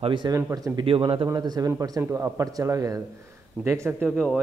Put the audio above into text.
अभी 7% वीडियो बनाते बनाते 7% अपर चला गया है। देख सकते हो कि।